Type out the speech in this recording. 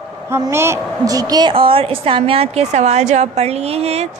हमने जीके और इस्लामियात के सवाल जवाब पढ़ लिए हैं।